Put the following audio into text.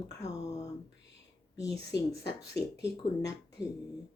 ครอง มีสิ่งศักดิ์สิทธิ์ที่คุณนับถือ